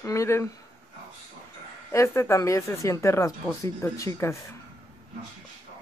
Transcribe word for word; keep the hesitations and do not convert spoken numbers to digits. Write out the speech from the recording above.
Miren. Este también se siente rasposito, chicas.